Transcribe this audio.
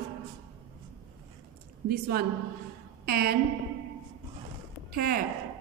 This one, and tap.